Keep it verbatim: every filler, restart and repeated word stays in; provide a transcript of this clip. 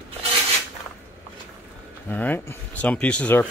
All right, some pieces are